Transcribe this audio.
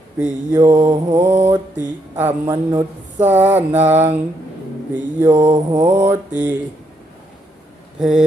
ปิโย โหติ อมนุสสานัง ปิโย โหติ เท